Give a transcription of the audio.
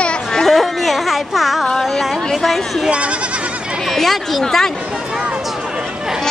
你很害怕哦，来，没关系啊，不要紧张。